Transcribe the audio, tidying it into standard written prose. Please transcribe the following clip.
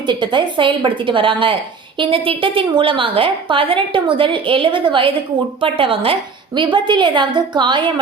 திட்டத்தை செயல்படுத்திட்டு வராங்க. இந்த திட்டத்தின் மூலமாக 18 முதல் 70 வயதுக்கு உட்பட்டவங்க விபத்தில் ஏதாவது காயம்